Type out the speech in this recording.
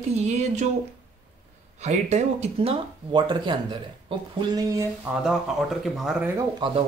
कि ये जो हाइट है वो कितना वाटर के अंदर है, वो फुल नहीं है, आधा वाटर के बाहर रहेगा, वो आधा।